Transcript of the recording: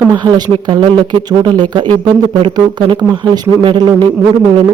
మహాలక్ష్మి కళ్ళల్లోకి చూడలేక ఇబ్బంది పడుతూ కనక మహాలక్ష్మి మెడలోని మూడు ముళ్ళను.